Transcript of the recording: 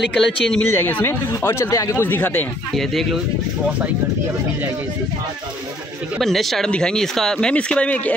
Colour change मिल जाएंगे इसमें। और चलते हैं आगे कुछ दिखाते हैं। ये देख लो बहुत सारी घंटियाँ मिल जाएगी इसमें। ठीक है, नेक्स्ट आइटम दिखाएंगे इसका। मैम इसके बारे में।